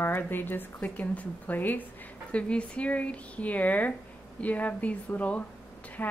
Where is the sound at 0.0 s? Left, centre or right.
Left.